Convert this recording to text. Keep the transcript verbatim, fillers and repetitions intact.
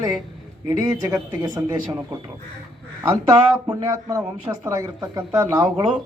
ಇಡೀ ಜಗತ್ತಿಗೆ ಸಂದೇಶವನ್ನು ಕೊಟ್ಟರು. ಅಂತಹ ಪುಣ್ಯಾತ್ಮನ ವಂಶಸ್ಥರಾಗಿರ್ತಕ್ಕಂಥ ನಾವುಗಳು.